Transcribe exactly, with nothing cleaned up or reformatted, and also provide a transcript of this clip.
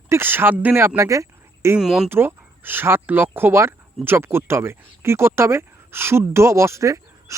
ঠিক সাত দিনে আপনাকে এই মন্ত্র সাত লক্ষবার জপ করতে হবে। কি করতে হবে? শুদ্ধ বস্ত্রে।